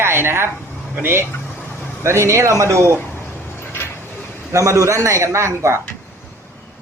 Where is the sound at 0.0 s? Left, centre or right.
Right.